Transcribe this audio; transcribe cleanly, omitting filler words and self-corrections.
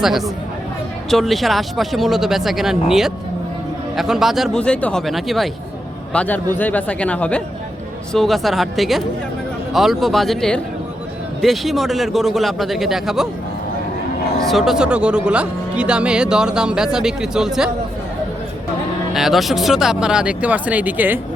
কাছাকাছি 40-এর আশপাশে মূলত বেচা কেনার নিয়ত। এখন বাজার বুঝেই তো হবে নাকি ভাই? বাজার বুঝেই বেচা কেনা হবে। চৌগাছার হাট থেকে অল্প বাজেটের দেশি মডেলের গরুগুলো আপনাদেরকে দেখাবো। ছোট ছোট গরুগুলা কি দামে দরদাম বেচা বিক্রি চলছে। দর্শক শ্রোতা, আপনারা দেখতে পাচ্ছেন এইদিকে।